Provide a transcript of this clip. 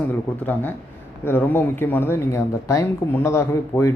இதில் கொடுத்துட்டாங்க. இதில் ரொம்ப முக்கியமானது, நீங்கள் அந்த டைமுக்கு முன்னதாகவே போயிடணும்.